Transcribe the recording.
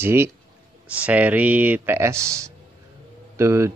Seri TS.